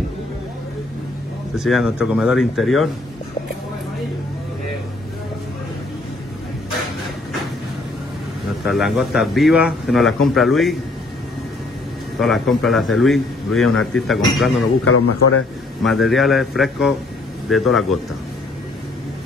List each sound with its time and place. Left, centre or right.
1.6 s a man's voice: centre
8.6 s a man's voice: centre
12.2 s a man's voice: centre
14.9 s a man's voice: left
15.8 s a man's voice: centre